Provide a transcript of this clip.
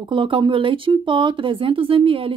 Vou colocar o meu leite em pó, 300 ml.